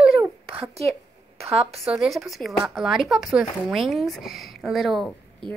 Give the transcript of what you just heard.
Little Puckett pups. So they're supposed to be lollipops with wings, little ears.